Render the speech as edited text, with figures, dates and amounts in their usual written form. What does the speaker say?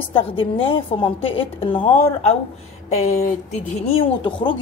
استخدمناه في منطقة النهار أو تدهنيه وتخرجي.